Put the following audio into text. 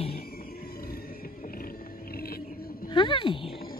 Hi.